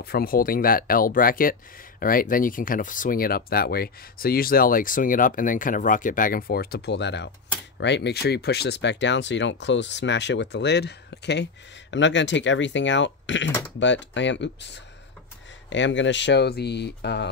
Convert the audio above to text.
From holding that L bracket, all right, then you can kind of swing it up that way. So usually I'll like swing it up and then kind of rock it back and forth to pull that out, right? Make sure you push this back down so you don't smash it with the lid, okay? I'm not going to take everything out, but I am, oops, I am going to show the